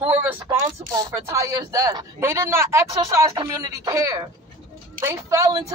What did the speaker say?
Who were responsible for Tyir's death. They did not exercise community care. They fell into